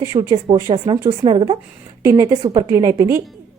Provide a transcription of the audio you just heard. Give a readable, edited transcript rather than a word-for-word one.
Shoot చేసి post చేస్తున్నాను. చూస్తున్నారు కదా, టిన్ అయితే సూపర్ క్లీన్ అయిపోయింది.